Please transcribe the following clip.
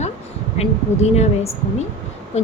And పుదీనా వేసుకొని.